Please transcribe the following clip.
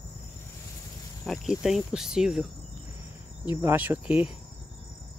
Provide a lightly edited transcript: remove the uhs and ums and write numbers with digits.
Aqui tá impossível. Debaixo aqui.